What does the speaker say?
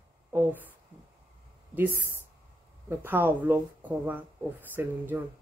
Of this The Power of Love cover of Celine Dion.